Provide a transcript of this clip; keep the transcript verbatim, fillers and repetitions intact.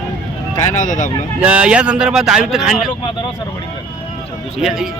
काय नाव दादा आपलं? या संदर्भात आयुक्त खांड आलोक माधवराव सरवडीकर. या-